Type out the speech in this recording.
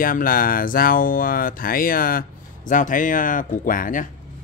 Em là dao thái củ quả nhá.